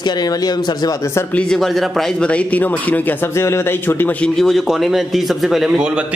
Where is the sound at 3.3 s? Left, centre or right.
Left.